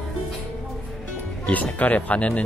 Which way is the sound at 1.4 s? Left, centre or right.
Left.